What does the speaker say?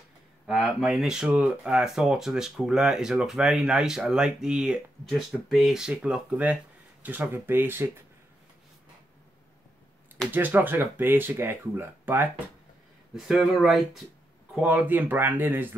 My initial thoughts of this cooler is it looks very nice. I like the basic look of it. Just like a basic, it just looks like a basic air cooler. But the Thermalright quality and branding is